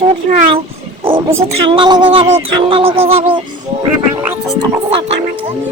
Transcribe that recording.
দূর হয়, এই বুঝি ঠান্ডা লেগে যাবে, ঠান্ডা লেগে যাবে। মা বারবার চেষ্টা করছে যাতে আমাকে।